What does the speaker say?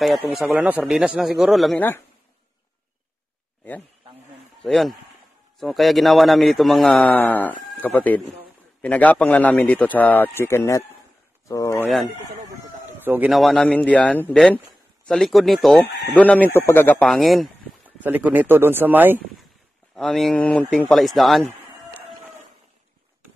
Kaya itong isa ko lang, no, sardinas lang siguro, lami na. Ayan. So, ayun. So, kaya ginawa namin dito mga kapatid, pinagapang lang namin dito sa chicken net. So, ayan. So, ginawa namin diyan. Then, sa likod nito, doon namin to pagagapangin. Sa likod nito, doon sa may aming munting palaisdaan.